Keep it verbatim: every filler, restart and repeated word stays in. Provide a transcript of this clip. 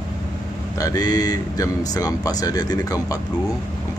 Tadi jam setengah empat saya lihat ini ke empat puluh.